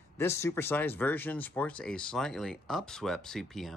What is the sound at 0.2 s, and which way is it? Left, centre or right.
Speech, centre.